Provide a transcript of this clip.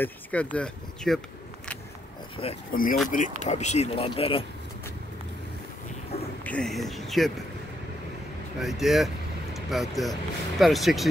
It's got the chip. Let me open it. Probably see it a lot better. Okay, here's your chip right there. About a 6